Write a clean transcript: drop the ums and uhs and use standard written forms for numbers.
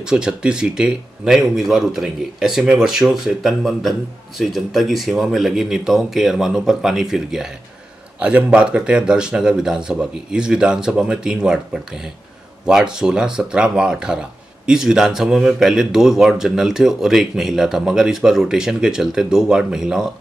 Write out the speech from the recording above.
136 सीटें नए उम्मीदवार उतरेंगे। ऐसे में वर्षों से तन मन धन से जनता की सेवा में लगे नेताओं के अरमानों पर पानी फिर गया है। आज हम बात करते हैं आदर्श नगर विधानसभा की। इस विधानसभा में 3 वार्ड पड़ते हैं, वार्ड 16, 17 व 18। इस विधानसभा में पहले 2 वार्ड जनरल थे और एक महिला था, मगर इस बार रोटेशन के चलते 2 वार्ड महिला।